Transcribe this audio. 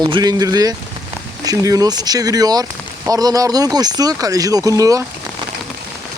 Omzuyla indirdi. Şimdi Yunus çeviriyor. Arda'nın koştu. Kaleci dokundu.